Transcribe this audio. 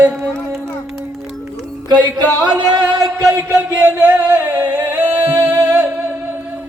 कैक आले कैक गेले.